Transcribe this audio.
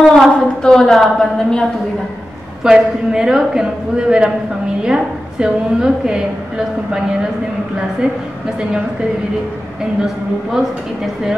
Afectó la pandemia a tu vida? Pues primero, que no pude ver a mi familia. Segundo, que los compañeros de mi clase nos teníamos que dividir en dos grupos. Y tercero,